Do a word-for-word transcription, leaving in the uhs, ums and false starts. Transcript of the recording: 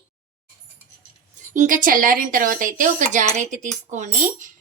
ఇంకా చల్లారిన తర్వాత అయితే ఒక జార్ అయితే తీసుకొని.